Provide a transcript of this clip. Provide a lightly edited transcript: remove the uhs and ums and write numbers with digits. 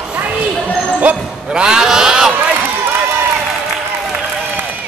Dai! Hop! Bravo! Vai, vai, vai, vai, vai, vai.